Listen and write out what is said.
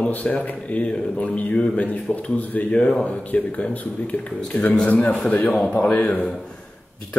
Nos cercles et dans le milieu Manif pour tous, Veilleurs, qui avait quand même soulevé quelques... Ce qui va nous amener après d'ailleurs à en parler. Victor.